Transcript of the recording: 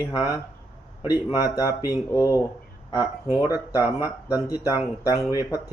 Vihārimātāpiṃ ahorattamatanditaṃ, taṃ ve